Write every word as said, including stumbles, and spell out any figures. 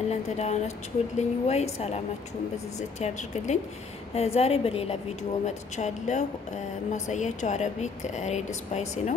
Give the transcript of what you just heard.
እናንተ ደህና ናችሁልኝ ወይ? ሰላማችሁን ብዝዝት ያድርግልኝ። ዛሬ በሌላ ቪዲዮ መጥቻለሁ። ማሳያችሁ Arabic red spicy ነው።